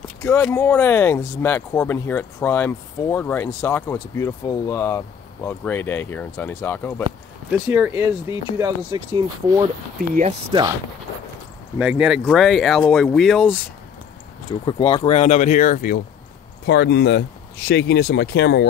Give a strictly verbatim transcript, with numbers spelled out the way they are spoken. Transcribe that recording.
Good morning. This is Matt Corbin here at Prime Ford right in Saco. It's a beautiful, uh, well, gray day here in sunny Saco, but this here is the two thousand sixteen Ford Fiesta. Magnetic gray, alloy wheels. Let's do a quick walk around of it here, if you'll pardon the shakiness of my camera work.